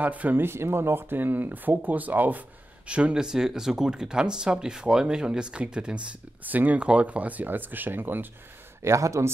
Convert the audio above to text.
Hat für mich immer noch den Fokus auf: Schön, dass ihr so gut getanzt habt, ich freue mich und jetzt kriegt ihr den Singing Call quasi als Geschenk. Und er hat uns